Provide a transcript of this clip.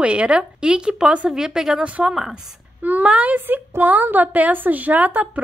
Poeira e que possa vir a pegar na sua massa. Mas e quando a peça já tá